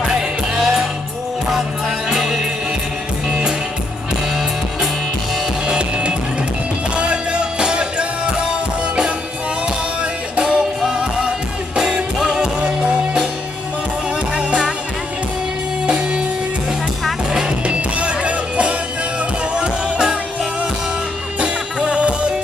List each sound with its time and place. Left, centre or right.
0.0 s music: centre
0.6 s music: centre
2.0 s music: centre
5.6 s music: right
9.6 s music: right
10.4 s music: centre
12.2 s music: centre
14.3 s music: right
15.9 s music: right
17.7 s music: right
21.3 s music: right